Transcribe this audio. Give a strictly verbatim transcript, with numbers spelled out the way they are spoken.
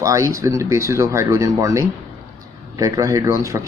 Ice with the basis of hydrogen bonding, tetrahedron structure.